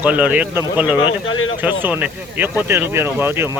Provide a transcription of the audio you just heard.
Colour એકદમ colour હોય છે. 671 રૂપિયાનો ભાવ થયો.